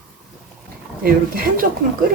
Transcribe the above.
네, 이렇게 한 조금 끓여.